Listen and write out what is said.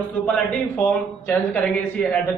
Superlative form change करेंगे इसी।